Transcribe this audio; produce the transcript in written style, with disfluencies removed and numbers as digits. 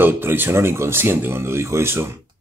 Traicionó al inconsciente cuando dijo eso.